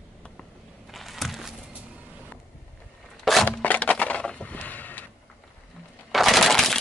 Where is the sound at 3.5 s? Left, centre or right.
Left.